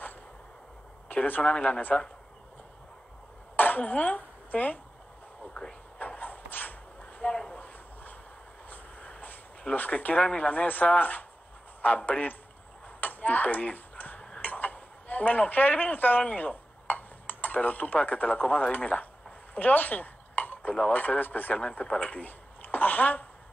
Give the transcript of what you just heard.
¿Quieres una milanesa? Sí. Ok. Los que quieran milanesa, abrid y pedir. Bueno, Kelvin está dormido. Pero tú para que te la comas ahí, mira. Yo sí. Te la voy a hacer especialmente para ti. Ajá.